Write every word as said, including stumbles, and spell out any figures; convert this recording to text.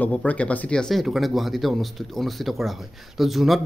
ল'ব পৰা কেপাচিটি আছে, সেইটো কাৰণে গুৱাহাটীতে অনুষ্ঠিত অনুষ্ঠিত কৰা হয়। তো জুনত।